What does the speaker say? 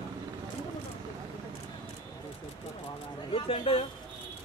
Look center.